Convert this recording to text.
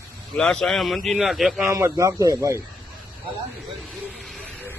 Glass અહીંયા મંદિરના ઠેકાણામાં જ નાખે ભાઈ.